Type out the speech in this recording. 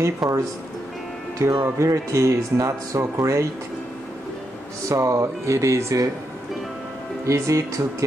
Paper's durability is not so great, so it is easy to